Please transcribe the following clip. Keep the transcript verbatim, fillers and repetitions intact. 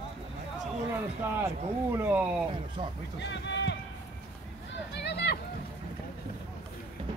Uno allo scarico, uno! Eh, lo so, questo sì.